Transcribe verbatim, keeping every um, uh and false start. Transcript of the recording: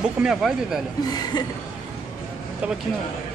Acabou com a minha vibe, velho. Tava aqui no...